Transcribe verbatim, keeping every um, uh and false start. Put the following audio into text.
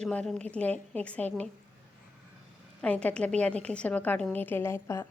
मारून घेतली आहे एक साईडने आणि त्यातल्या बिया देखील सर्व काढून घेतलेल्या आहेत पहा.